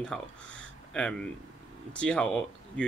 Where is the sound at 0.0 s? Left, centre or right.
Centre.